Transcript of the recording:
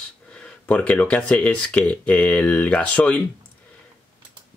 Porque lo que hace es que el gasoil